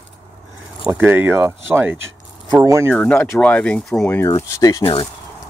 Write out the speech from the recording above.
Like a signage for when you're not driving, for when you're stationary.